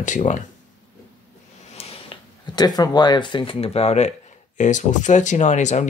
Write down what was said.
21. A different way of thinking about it is, well, 39 is only